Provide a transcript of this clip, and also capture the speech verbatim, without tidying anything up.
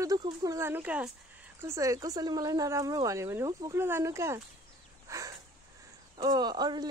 दुःख पोख्न जानु कहाँ? कसै कसैले मलाई नराम्रो भन्यो भने म पोख्न जानु कहाँ? ओ अरूले।